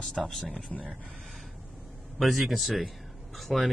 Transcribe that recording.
Stop singing from there. But as you can see, plenty.